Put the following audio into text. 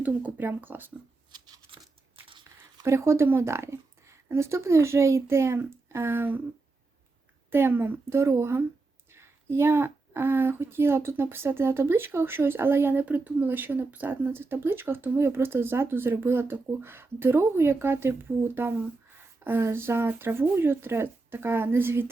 Думку, прям класно. Переходимо далі. Наступне вже йде тема дорога. Я хотіла тут написати на табличках щось, але я не придумала, що написати на цих табличках, тому я просто ззаду зробила таку дорогу, яка, типу, там за травою, така незвідана.